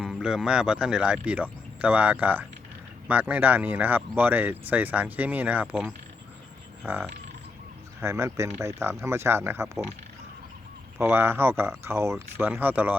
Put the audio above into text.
เริ่มมาบ่ทันได้หลายปีดอก แต่ว่าก็ มักในด้านนี้นะครับบ่ได้ใส่สารเคมีนะครับผม ให้มันเป็นไปตามธรรมชาตินะครับผม เพราะว่าเฮาก็เข้าสวนเฮาตลอด